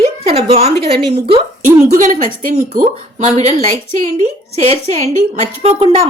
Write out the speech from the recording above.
చాలా బాగుంది కదండి ఈ ముగ్గు. ఈ ముగ్గు కనుక నచ్చితే మీకు మా వీడియోని లైక్ చేయండి, షేర్ చేయండి, మర్చిపోకుండా.